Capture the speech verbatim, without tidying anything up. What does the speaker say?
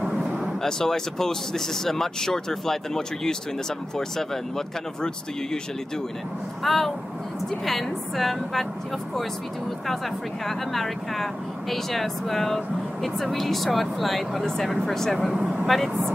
Uh, so I suppose this is a much shorter flight than what you're used to in the seven four seven. What kind of routes do you usually do in it? Oh, it depends, um, but of course we do South Africa, America, Asia as well. It's a really short flight on a seven four seven, but it's